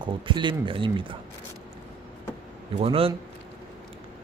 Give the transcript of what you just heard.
그 필름 면입니다. 이거는.